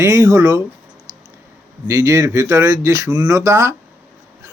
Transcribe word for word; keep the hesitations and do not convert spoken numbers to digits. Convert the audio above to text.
এই হলো নিজের ভেতরের যে শূন্যতা।